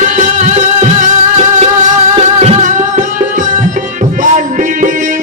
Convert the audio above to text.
বাসবি।